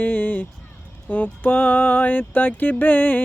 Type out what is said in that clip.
উপায় থাকিবে।